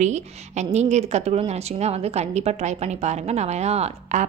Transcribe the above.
Free. And நீங்கள் இது கற்றுக்கணும்னு நினச்சிங்கன்னா வந்து கண்டிப்பாக ட்ரை பண்ணி பாருங்கள். நான் வேணால் ஆப்.